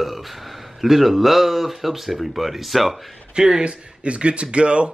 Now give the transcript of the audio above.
Little love helps everybody. So Furious is good to go.